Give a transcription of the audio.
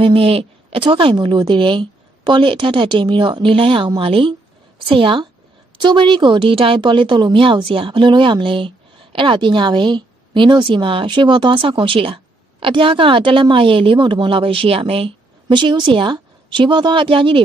ပေမဲ့အချောကင်မို့လို့သေးတယ်။ပေါ်လစ်အထက်ထက်တင်ပြီးတော့နေလိုက်ရအောင်ပါလေ။ဆရာကျိုးပရီကိုဒီတိုင်းပေါ်လစ်တော့လို့မရဘူးဆရာ။ဘယ်လိုလုပ်ရမလဲ။အဲ့ဒါပညာပဲ။မင်းတို့စီမှာရွှေပေါ်သွားဆောက်ခွန်ရှိလား။အပြားကတလက်မရဲ့လေးပုံတစ်ပုံလောက်ပဲရှိရမယ်။မရှိဘူးဆရာ။ရေပေါ်သွားအပြားကြီးတွေ။